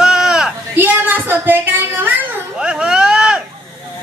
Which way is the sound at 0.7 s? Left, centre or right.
Right.